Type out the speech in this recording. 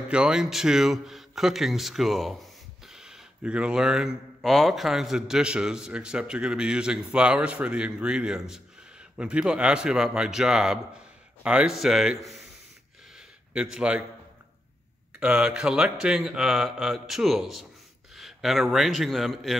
Going to cooking school. You're going to learn all kinds of dishes, except you're going to be using flowers for the ingredients. When people ask me about my job, I say it's like collecting tools and arranging them in.